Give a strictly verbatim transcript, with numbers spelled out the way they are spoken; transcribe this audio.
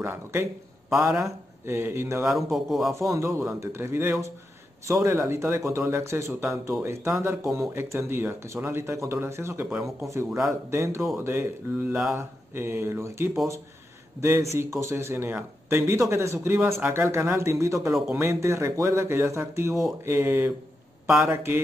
¿Ok? Para eh, indagar un poco a fondo durante tres videos sobre la lista de control de acceso, tanto estándar como extendida, que son las listas de control de acceso que podemos configurar dentro de la, eh, los equipos de Cisco C C N A. Te invito a que te suscribas acá al canal, te invito a que lo comentes. Recuerda que ya está activo eh, para que